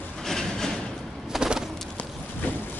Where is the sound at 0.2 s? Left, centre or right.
Centre.